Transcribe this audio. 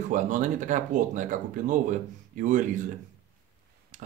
Но она не такая плотная, как у Пиновы и у Элизы.